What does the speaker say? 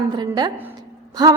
12.